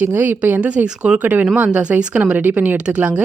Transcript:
இப்போ எந்த சைஸ் கொழுக்கட்டை வேணுமோ அந்த சைஸ்க்கு நம்ம ரெடி பண்ணி எடுத்துக்கலாங்க.